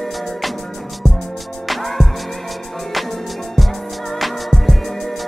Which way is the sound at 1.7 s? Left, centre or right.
Centre.